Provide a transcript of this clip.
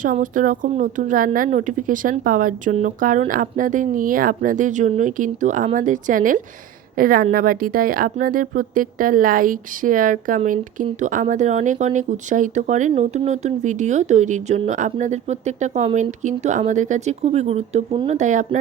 সমস্ত রকম নতুন রান্নার নোটিফিকেশান পাওয়ার জন্য, কারণ আপনাদের নিয়ে আপনাদের জন্যই কিন্তু আমাদের চ্যানেল রান্নাবাটি। তাই আপনাদের প্রত্যেকটা like, share, comment কিন্তু আমাদের অনেক অনেক উৎসাহিত করে নতুন নতুন ভিডিও তৈরির জন্য। আপনাদের প্রত্যেকটা কমেন্ট কিন্তু আমাদের কাছে খুবই গুরুত্বপূর্ণ, তাই আপনারা।